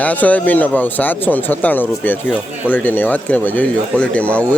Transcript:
આ સોયાબીનનો ભાવ 797 રૂપિયા થયો. ક્વોલિટીની વાત કરીએ ભાઈ, જોઈ લો, ક્વોલિટીમાં આવું.